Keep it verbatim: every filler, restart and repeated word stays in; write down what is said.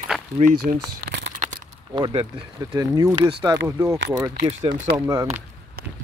reasons, or that, that they knew this type of dog, or it gives them some um,